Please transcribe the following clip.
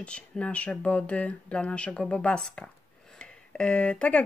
Nasze body dla naszego bobaska. Tak jak